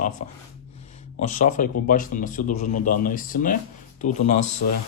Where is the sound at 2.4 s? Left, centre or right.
Left.